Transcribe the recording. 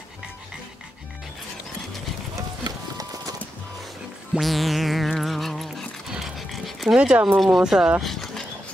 梅ちゃんももうさ。